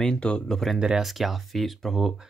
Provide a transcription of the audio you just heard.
Lo prenderei a schiaffi, proprio.